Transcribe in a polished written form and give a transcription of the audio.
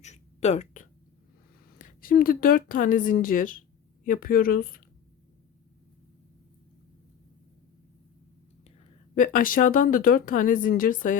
4. Şimdi 4 tane zincir yapıyoruz. Ve aşağıdan da 4 tane zincir.